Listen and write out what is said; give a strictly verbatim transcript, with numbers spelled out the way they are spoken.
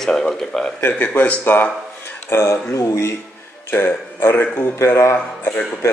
Da qualche parte. Perché questa, eh, lui, cioè, recupera, recupera.